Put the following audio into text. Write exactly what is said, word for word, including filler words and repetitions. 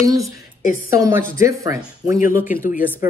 Things is so much different when you're looking through your spiritual.